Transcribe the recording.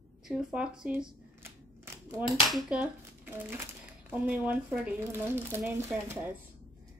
Two Foxies, one Chica, and only one Freddy, even though he's the main franchise.